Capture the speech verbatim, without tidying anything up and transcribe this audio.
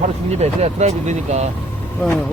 바로 중립해. 그래야 드라이브 되니까. 어.